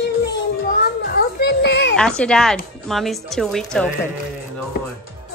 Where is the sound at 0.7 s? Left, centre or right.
Left.